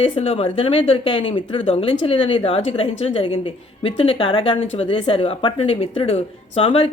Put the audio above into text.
ప్రదేశంలో మరుదినమే దొరికాయని, మిత్రుడు దొంగిలించలేదని రాజు గ్రహించడం జరిగింది. మిత్రుని కారాగారం నుంచి వదిలేశారు. అప్పటి నుండి మిత్రుడు స్వామివారికి